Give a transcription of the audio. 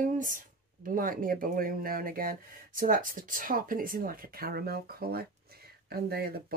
Like me a balloon now and again. So that's the top, and it's in like a caramel colour. And they are the